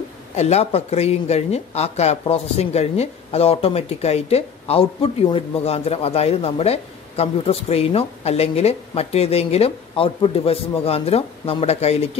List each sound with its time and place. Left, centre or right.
0.4 s speech: left